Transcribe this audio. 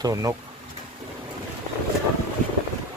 Sunog.